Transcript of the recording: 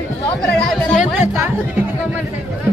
No, pero ya siempre está como el celular.